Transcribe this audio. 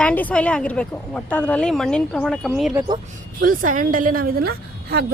Sandy ಸಾಯಿಲೇ ಆಗಿರಬೇಕು. ಒಟ್ಟು ಅದರಲ್ಲಿ ಮಣ್ಣಿನ ಪ್ರಮಾಣ ಕಮ್ಮಿ ಇರಬೇಕು. ಫುಲ್ ಸ್ಯಾಂಡಲ್ಲೇ ನಾವು ಇದನ್ನು ಹಾಕಬೇಕು.